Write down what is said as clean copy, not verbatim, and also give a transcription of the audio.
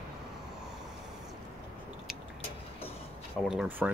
I want to learn French.